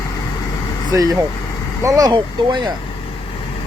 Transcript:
4 6 roller 6ตัวเนี่ย